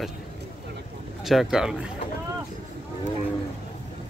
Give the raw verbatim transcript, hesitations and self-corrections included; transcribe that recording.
Check कर लें।